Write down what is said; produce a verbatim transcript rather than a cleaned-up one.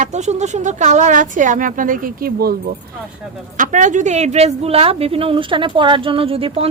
এত সুন্দর সুন্দর কালার আছে, আমি আপনাদেরকে কি বলবো। আপনারা যদি এই ড্রেসগুলা বিভিন্ন অনুষ্ঠানে পরার জন্য যদি।